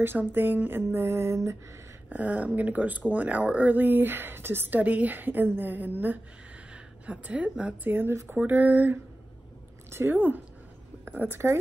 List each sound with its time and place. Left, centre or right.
0.0 s speech: right
2.0 s speech: centre
8.4 s speech: right